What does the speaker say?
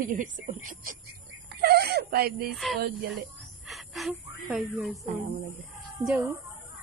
Years old. 5 days old, gali. 5 years old. Ay, amo lagi. Dya, oh.